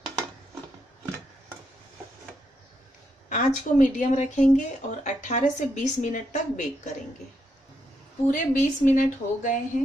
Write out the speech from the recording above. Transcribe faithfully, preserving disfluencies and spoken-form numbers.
आंच को मीडियम रखेंगे और अठारह से बीस मिनट तक बेक करेंगे। पूरे बीस मिनट हो गए हैं।